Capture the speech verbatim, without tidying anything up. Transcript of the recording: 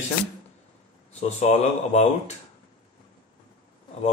So solve about about.